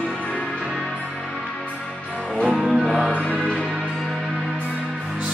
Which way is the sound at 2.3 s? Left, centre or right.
Centre.